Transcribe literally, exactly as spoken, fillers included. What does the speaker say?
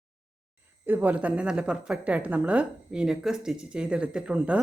ഇതുപോലെ തന്നെ നല്ല പെർഫെക്റ്റായിട്ട് നമ്മൾ വീനെക്ക് സ്റ്റിച്ച് ചെയ്തെടുത്തിട്ടുണ്ട്.